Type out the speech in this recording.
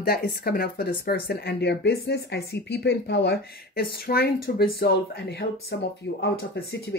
That is coming up for this person and their business. I see people in power is trying to resolve and help some of you out of a situation.